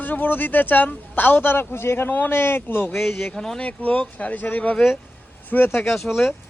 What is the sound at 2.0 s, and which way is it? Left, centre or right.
Speech, left.